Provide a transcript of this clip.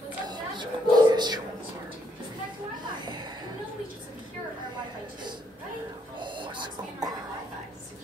Oh, it's got girl.